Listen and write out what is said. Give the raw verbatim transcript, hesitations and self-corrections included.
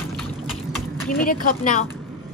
Give me the cup now.